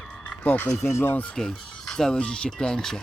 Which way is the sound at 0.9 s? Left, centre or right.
Left.